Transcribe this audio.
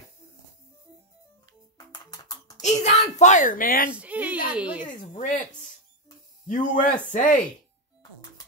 He's on fire, man. Look at his rips. USA.